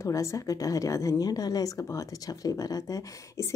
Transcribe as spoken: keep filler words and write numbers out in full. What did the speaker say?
थोड़ा सा कटा हरा धनिया डाला है, इसका बहुत अच्छा फ्लेवर आता है। इसे।